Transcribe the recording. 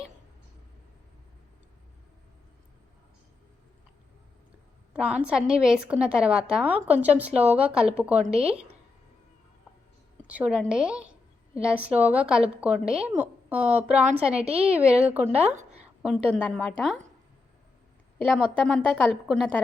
Prawns అన్నీ వేసుకున్న తర్వాత కొంచెం స్లోగా కలుపుకోండి. చూడండి, ఇలా స్లోగా కలుపుకోండి. ప్రాన్స్ అనేటివి విరగకుండా ఉంటుందన్నమాట. ఇలా మొత్తం అంతా కలుపుకున్న తర్వాత.